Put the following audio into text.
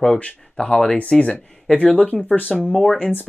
Approach the holiday season. If you're looking for some more inspiration,